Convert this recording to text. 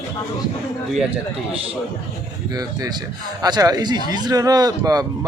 2023। 2023-এ। আচ্ছা, এই যে হিজড়ারা।